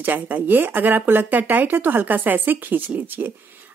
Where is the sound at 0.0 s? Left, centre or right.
Right.